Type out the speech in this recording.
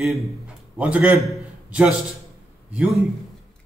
In once again, just Yun Hi.